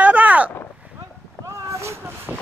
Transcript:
Out.